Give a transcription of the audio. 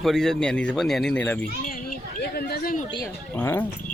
પડી છે, નેની છે પણ નેની નહીં લાવી. એક અંદાજે મોટી. હા.